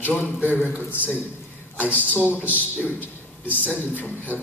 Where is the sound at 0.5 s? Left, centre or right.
Left.